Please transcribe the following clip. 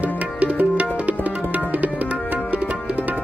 (no speech)